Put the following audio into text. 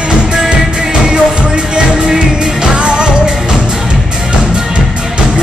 Baby, you're freaking me out.